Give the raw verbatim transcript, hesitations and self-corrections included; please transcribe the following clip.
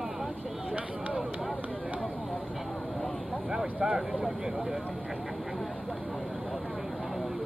Now he's tired. Again, okay.